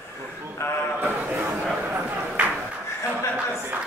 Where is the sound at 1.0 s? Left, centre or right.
Right.